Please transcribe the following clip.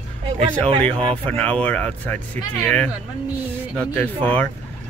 It's only half an hour outside city, eh? เหมือนมันมี Not that far.